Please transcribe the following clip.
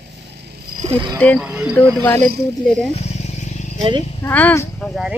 इतने दूध वाले दूध ले रहे हैं। हाँ।